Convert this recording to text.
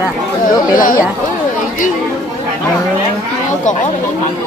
Dua pem los ib yam.